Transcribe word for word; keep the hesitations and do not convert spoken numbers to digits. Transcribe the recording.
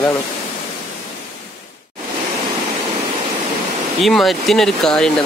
അതാണ് ഈ മരത്തിനൊരു കാര്യമുണ്ട്.